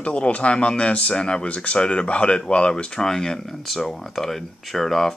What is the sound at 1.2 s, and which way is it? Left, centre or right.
Speech, left.